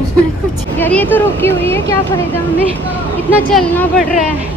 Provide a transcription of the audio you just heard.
कुछ। यार ये तो रुकी हुई है, क्या फ़ायदा हमें इतना चलना पड़ रहा है।